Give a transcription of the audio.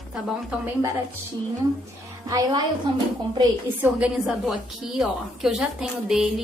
Tá bom? Então, bem baratinho. Aí lá eu também comprei esse organizador aqui, ó, que eu já tenho dele.